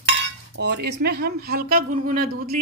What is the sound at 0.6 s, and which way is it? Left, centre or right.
Speech, right.